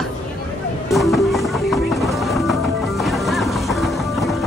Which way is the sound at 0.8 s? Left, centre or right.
Centre.